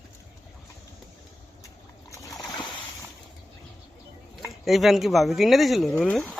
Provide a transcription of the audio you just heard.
এই ফ্যান কি ভাবি কিনে দিয়েছিল রুবেল ভাই?